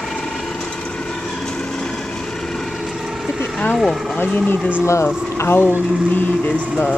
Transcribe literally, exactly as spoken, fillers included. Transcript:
Look at the owl. All you need is love. All you need is love.